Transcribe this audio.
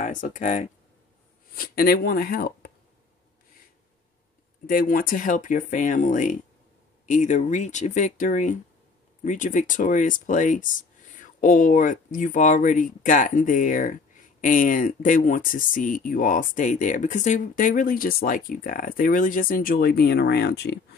Okay? And they want to help. They want to help your family either reach victory, reach a victorious place, or you've already gotten there and they want to see you all stay there because they really just like you guys. They really just enjoy being around you.